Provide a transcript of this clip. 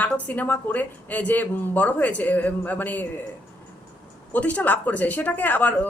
নাটক সিনেমা করে যে বড় হয়েছে, মানে প্রতিষ্ঠা লাভ করেছে, সেটাকে আবার।